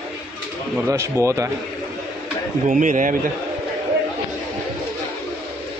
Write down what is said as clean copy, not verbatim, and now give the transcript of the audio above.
Rush बहुत है, घूम ही रहे हैं अभी तक।